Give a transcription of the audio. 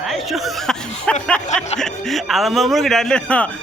আলম মুরগিটা।